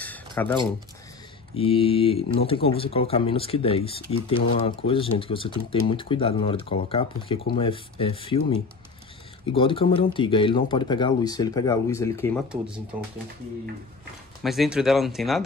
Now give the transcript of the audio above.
Cada um. E não tem como você colocar menos que 10. E tem uma coisa, gente, que você tem que ter muito cuidado na hora de colocar, porque como é filme, igual de câmera antiga, ele não pode pegar a luz. Se ele pegar a luz, ele queima todos. Então tem que... Mas dentro dela não tem nada?